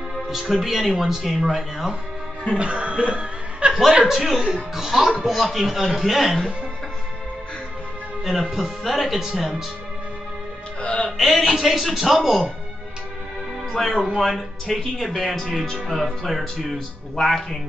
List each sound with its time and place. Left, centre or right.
0.3 s speech: centre
2.5 s speech: right
3.7 s speech: centre
8.2 s speech: centre
10.8 s music: left
11.1 s speech: centre
13.7 s speech: centre